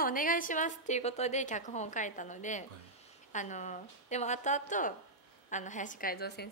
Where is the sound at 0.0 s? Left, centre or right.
Centre.